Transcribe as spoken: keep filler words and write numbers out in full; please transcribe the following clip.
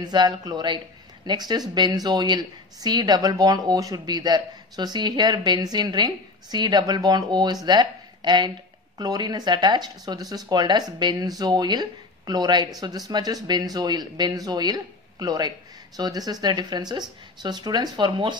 Benzal chloride. Next is benzoyl. C double bond O should be there. So see here benzene ring, C double bond O is there and chlorine is attached. So this is called as benzoyl chloride. So this much is benzoyl, benzoyl chloride. So this is the differences. So students, for more